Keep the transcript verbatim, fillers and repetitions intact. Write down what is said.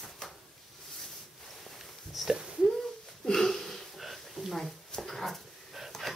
Step. My God.